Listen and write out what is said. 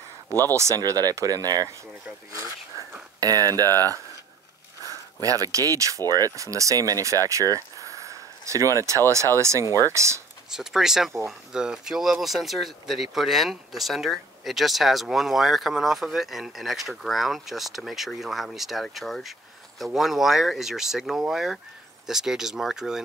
Level sender that I put in there. You want to grab the gauge? And we have a gauge for it from the same manufacturer. So do you want to tell us how this thing works? So it's pretty simple. The fuel level sensor that he put in, the sender, it just has one wire coming off of it and an extra ground just to make sure you don't have any static charge. The one wire is your signal wire. This gauge is marked really